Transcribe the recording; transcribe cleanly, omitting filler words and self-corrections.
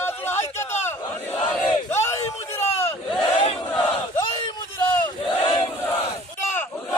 ఐక్యత! జై ముదిరాజ్, జై ముదిరాజ్.